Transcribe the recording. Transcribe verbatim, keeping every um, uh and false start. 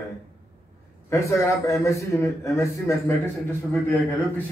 Friends, अगर आप M S C M S C mathematics entrance paper तैयार कर रहे हो किसी।